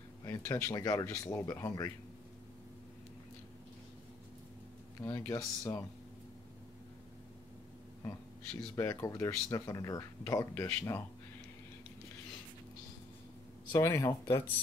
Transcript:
I intentionally got her just a little bit hungry. I guess she's back over there sniffing at her dog dish now. So anyhow, that's